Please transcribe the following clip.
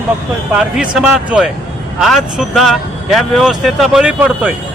बघतोय, पारधी समाज जो आहे आज सुद्धा या व्यवस्थेचा बळी पडतोय.